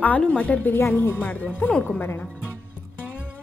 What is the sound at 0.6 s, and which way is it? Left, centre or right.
Speech, left.